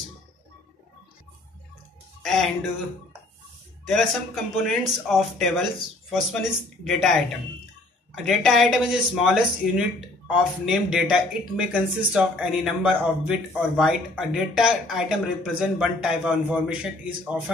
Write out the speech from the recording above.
And there are some components of tables. First one is data item. A data item is the smallest unit of named data. It may consist of any number of bit or byte. A data item represents one type of information, is often